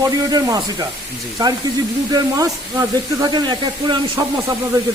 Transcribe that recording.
Body ওয়েটের মাছ এটা, 4 KG ব্রুটের মাছ। আপনারা দেখতে থাকেন, এক এক করে আমি সব মাছ আপনাদেরকে।